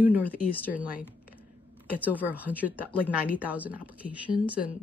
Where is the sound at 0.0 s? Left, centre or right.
Centre.